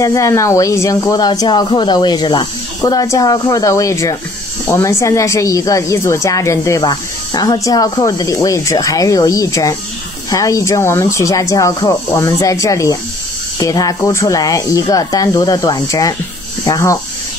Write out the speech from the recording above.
现在呢，我已经勾到记号扣的位置了。勾到记号扣的位置，我们现在是一组加针，对吧？然后记号扣的位置还是有一针，还有一针，我们取下记号扣，我们在这里给它勾出来一个单独的短针，然后。